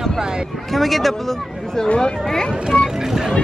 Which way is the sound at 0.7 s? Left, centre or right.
Centre.